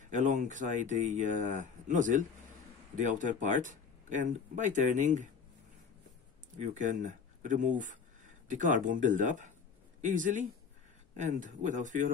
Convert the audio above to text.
Alongside the nozzle, the outer part, and by turning you can remove the carbon buildup easily and without fear.